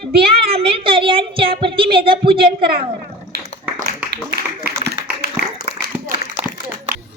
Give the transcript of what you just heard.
बी. R. Ambedkar यांच्या प्रतिमेचं पूजन करावं.